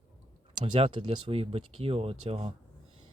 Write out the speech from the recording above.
Взяти для своїх батьків оцього.